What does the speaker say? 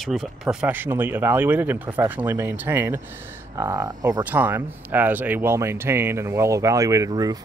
Roof professionally evaluated and professionally maintained over time, as a well-maintained and well-evaluated roof.